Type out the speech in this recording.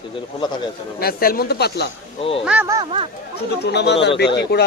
খোলা থাকে। না, স্যালমন তো পাতলা। ও শুধু টুনা মাছ আর ভেটকি।